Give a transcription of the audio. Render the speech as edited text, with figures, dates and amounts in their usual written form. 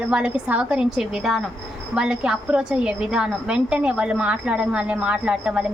వాళ్ళకి సహకరించే విధానం, వాళ్ళకి అప్రోచ్ అయ్యే విధానం, వెంటనే వాళ్ళు మాట్లాడంగానే మాట్లాడటం, వాళ్ళ.